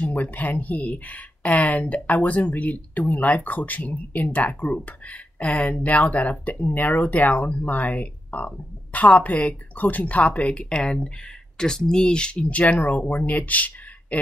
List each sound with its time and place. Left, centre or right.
0.0 s speech: left